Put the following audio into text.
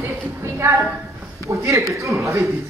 Qui, caro. Vuoi dire che tu non la vedi?